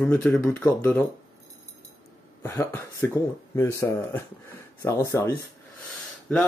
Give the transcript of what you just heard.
Vous mettez les bouts de corde dedans. C'est con, hein, mais ça rend service. Là,